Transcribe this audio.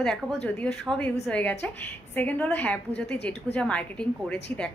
দেখাবো, যদিও সব ইউজ হয়ে গেছে। সেকেন্ড হলো, হ্যাঁ, পুজোতে যেটুকু যা মার্কেটিং করেছি।